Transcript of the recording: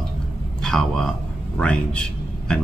Power, range, and